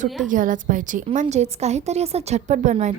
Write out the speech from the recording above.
सुट्टी घ्यायलाच पाहिजे. म्हणजेच काहीतरी असं झटपट बनवायचं.